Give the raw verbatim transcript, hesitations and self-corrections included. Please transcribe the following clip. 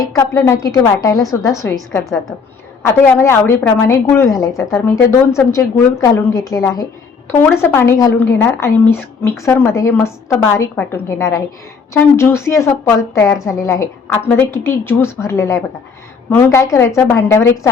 कापलं ना की ते वाटायला सुद्धा सोयीस्कर जातं. आता यामध्ये आवडीप्रमाणे गूळ घालायचा. तर मी इथे दोन चमचे गूळ घालून घेतलेला आहे. थोडंसं पाणी घालून घेणार आणि मिक्स मिक्सरमध्ये हे मस्त बारीक वाटून घेणार आहे. छान ज्यूसी असा पल्प तयार झालेला आहे. आतमध्ये किती ज्यूस भरलेला आहे बघा. म्हणून काय करायचं, भांड्यावर एक.